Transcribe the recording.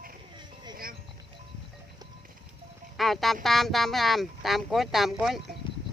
อ้าวตามตามตามตามตามก้นตามก้น